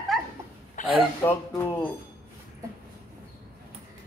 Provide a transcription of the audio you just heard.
I talk to.